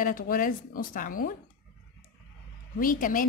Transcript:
3 غرز نص عمود. وكمان.